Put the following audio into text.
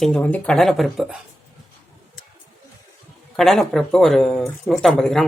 இங்கே வந்து கடலைப்பருப்பு ஒரு 150 கிராம்.